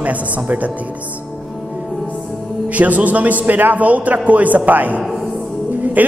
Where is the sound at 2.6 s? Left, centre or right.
Right.